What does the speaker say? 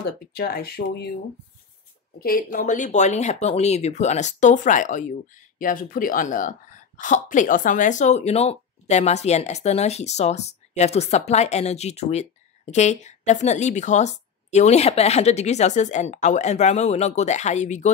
The picture I show you. Okay, normally boiling happen only if you put on a stove, right? Or you have to put it on a hot plate or somewhere. So, you know, there must be an external heat source. You have to supply energy to it. Okay, definitely, because it only happens at 100 degrees Celsius and our environment will not go that high. If we go